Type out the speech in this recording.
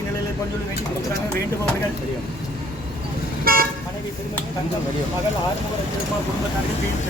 நிலையில் கொஞ்சம் வேண்டி கொடுக்குறாங்க. வேண்டுபவர்கள் மனைவி திருமதி தங்கம், மகள் ஆறுமுக ரத்தினம்மா குடும்பத்தார்கள்.